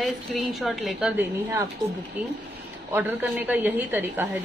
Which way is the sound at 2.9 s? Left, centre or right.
Centre.